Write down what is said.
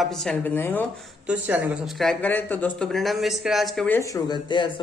आप इस चैनल पर नए हो तो इस चैनल को सब्सक्राइब करें। तो दोस्तों बिना टाइम वेस्ट करें आज का वीडियो शुरू करते हैं।